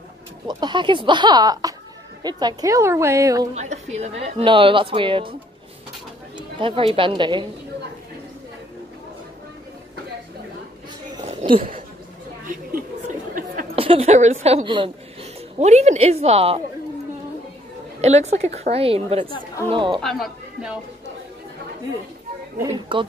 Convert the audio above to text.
What the heck is that? It's a killer whale. I don't like the feel of it. It feels No, that's weird. horrible. They're very bendy. The resemblance. What even is that? I don't even know. It looks like a crane, but it's not. Oh, I'm not, no. Ew. What in God's